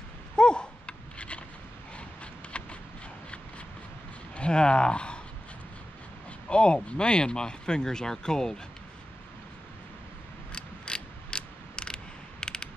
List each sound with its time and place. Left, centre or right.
0.4 s a sound: centre
2.5 s vehicle: left
4.4 s speech: centre
6.5 s speech: left
10.5 s mechanisms: centre